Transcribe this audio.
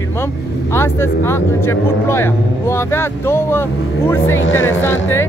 Filmăm. Astăzi a început ploaia. Vom avea două curse interesante.